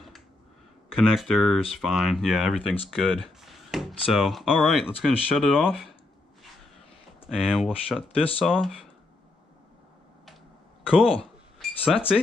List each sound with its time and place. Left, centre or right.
0.9 s speech: centre
7.2 s speech: centre
8.2 s speech: left
8.5 s speech: centre
11.6 s clink: centre